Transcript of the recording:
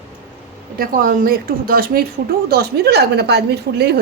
এটা কম একটু 10 মিনিট ফুটুক, 10 মিনিটও লাগবে না, 5 মিনিট ফুটলেই।